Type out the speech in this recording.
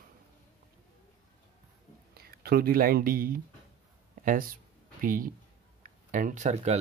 Through the line D, S, P and circle.